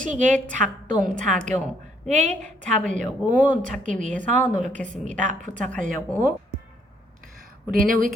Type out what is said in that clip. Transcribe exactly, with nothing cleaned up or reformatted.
식의 작동, 작용을 잡으려고, 잡기 위해서 노력했습니다. 포착하려고. 우리는 we.